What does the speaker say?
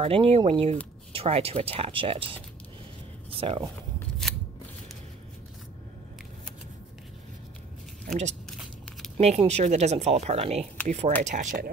On you when you try to attach it. So I'm just making sure that doesn't fall apart on me before I attach it.